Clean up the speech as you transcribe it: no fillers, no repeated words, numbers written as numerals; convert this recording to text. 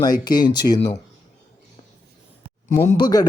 നയിക്കുകയും ചെയ്യുന്നു. മുമ്പ്.